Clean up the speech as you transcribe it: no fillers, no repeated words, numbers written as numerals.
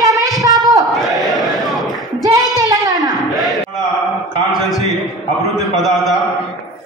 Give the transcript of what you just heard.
రమేష్ బాబు, జై తెలంగాణ. కాన్స్టిట్యున్సీ అభివృద్ధి ప్రదాత.